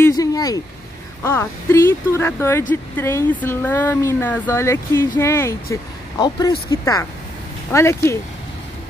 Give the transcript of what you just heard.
Aí. Ó, triturador de 3 lâminas. Olha aqui, gente. Ó o preço que tá. Olha aqui.